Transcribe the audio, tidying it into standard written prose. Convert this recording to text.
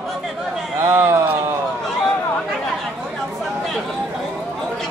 多謝多謝。哦。好有心。